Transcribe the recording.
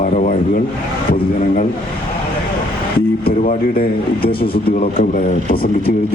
ഭാരവാഹികൾ, പൊതുജനങ്ങൾ, ഈ പരിപാടിയുടെ ഉദ്ദേശശുദ്ധികളൊക്കെ ഇവിടെ പ്രസംഗിച്ചു കഴിഞ്ഞു.